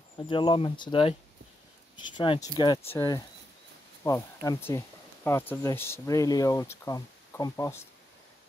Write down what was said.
At the allotment today, just trying to get, well, empty part of this really old compost.